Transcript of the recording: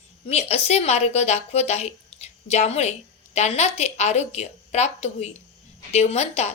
मी असे मार्ग दाखवत आहे ज्यामुळे त्यांना ते आरोग्य प्राप्त होईल. देव म्हणतात.